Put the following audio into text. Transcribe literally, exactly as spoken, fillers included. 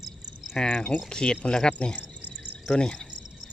ห้าหกขีดหมดแล้วครับนี่ ตัวนี้